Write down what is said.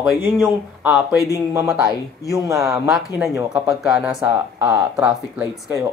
Okay, yun yung pwedeng mamatay yung makina nyo kapag ka nasa traffic lights kayo.